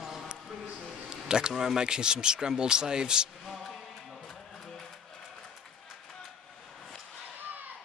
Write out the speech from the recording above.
Declan Ryan making some scrambled saves.